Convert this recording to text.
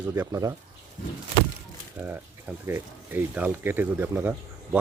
যদি আপনারা এখান থেকে এই ডাল কেটে যদি আপনারা।